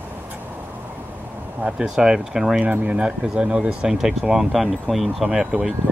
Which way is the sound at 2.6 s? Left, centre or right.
Right.